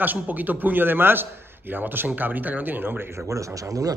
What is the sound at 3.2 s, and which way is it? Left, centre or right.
Speech, right.